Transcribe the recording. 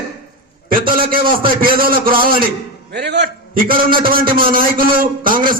పెద్దలకే వస్తాయి, పేదోళ్ళకు రావని. Very good. ఇక్కడ ఉన్నటువంటి మా నాయకులు కాంగ్రెస్.